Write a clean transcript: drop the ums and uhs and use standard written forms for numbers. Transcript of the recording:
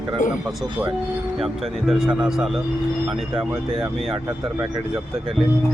शेतकऱ्यांना फसवतो आहे हे आमच्या निदर्शनास आलं आणि त्यामुळे ते आम्ही 78 पॅकेट जप्त केले.